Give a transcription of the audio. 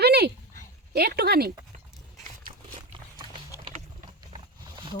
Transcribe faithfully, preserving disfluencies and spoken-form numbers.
নি একটুখানি।